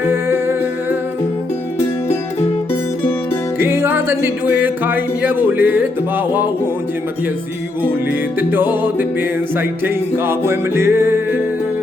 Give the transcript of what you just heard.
ဂေဟစနစ်တွေခိုင်မြဲဖို့လေ သဘာဝဝန်းကျင်မပျက်စီးဖို့လေ သစ်တောသစ်ပင်စိုက်ထိန်းကာကွယ်မလေ။